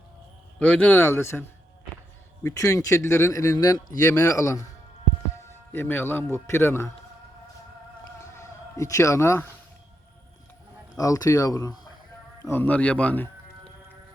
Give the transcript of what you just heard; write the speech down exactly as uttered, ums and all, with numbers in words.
Doydun herhalde sen. Bütün kedilerin elinden yemeği alan. Yemeği alan bu pirana. İki ana, altı yavru. Onlar yabani.